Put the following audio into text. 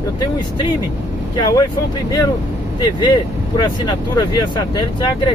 Eu tenho um streaming, que a Oi foi o primeiro TV por assinatura via satélite a agregar.